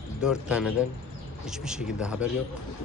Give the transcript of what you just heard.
4 taneden hiçbir şekilde haber yok.